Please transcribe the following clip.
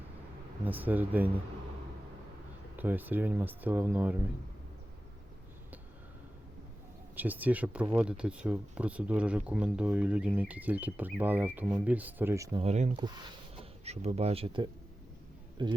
На середині. Тобто рівень мастила в нормі. Частіше проводити цю процедуру рекомендую людям, які тільки придбали автомобіль з вторичного ринку, щоб бачити.